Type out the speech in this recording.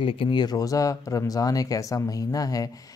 लेकिन ये रोज़ा रमज़ान एक ऐसा महीना है।